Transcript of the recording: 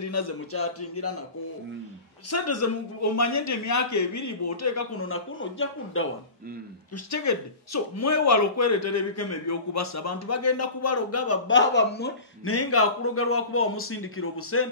Ze mukyatingira nako. Sente ze omanye nti emyaka 2 bw'oteeka kuno na kuno ojja kudda wano. Okitegedde? So mwewala okwereetera ebikemo ebyokubasa. Abantu bagenda kubaloga babba bammwe, naye ng'akuloga lwakuba wamusindikira obusente.